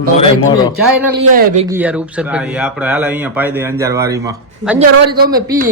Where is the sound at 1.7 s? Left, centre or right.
Centre.